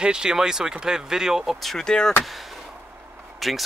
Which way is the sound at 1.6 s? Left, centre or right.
Centre.